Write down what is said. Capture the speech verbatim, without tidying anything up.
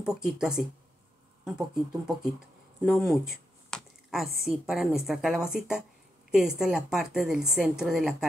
Poquito así, un poquito, un poquito, no mucho. Así para nuestra calabacita, que esta es la parte del centro de la calabaza.